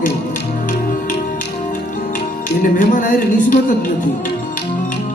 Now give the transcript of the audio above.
એને મહેમાન હારે નિસ્બત જ નથી.